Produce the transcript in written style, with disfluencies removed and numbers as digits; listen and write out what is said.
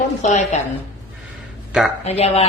คนซอยกัน กะ อย่าว่า